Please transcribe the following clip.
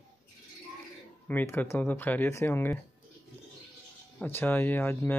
उम्मीद करता हूँ सब खैरियत से होंगे। अच्छा, ये आज मैं।